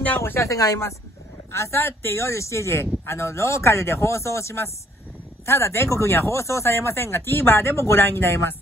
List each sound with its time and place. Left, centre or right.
0.2 s speech: left
7.7 s speech: left